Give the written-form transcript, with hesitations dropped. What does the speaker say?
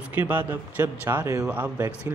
उसके बाद अब जब जा रहे हो आप वैक्सीन।